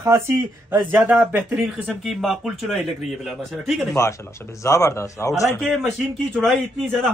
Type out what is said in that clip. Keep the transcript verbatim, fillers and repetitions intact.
खासी ज्यादा बेहतरीन किस्म की माकूल चौड़ाई लग रही है बिलाल माशाल्लाह, ठीक है ना। माशाल्लाह जबरदस्त। हालांकि मशीन की चौड़ाई इतनी ज्यादा।